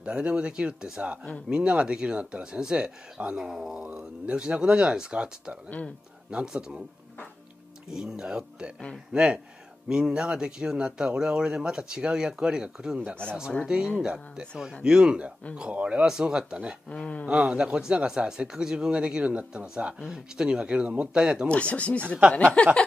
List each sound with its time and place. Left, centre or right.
0.0 s speech: centre
6.3 s speech: centre
7.9 s speech: centre
16.9 s speech: centre
17.3 s speech: centre
21.5 s speech: left